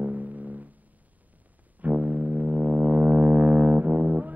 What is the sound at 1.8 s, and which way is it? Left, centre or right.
Music, right.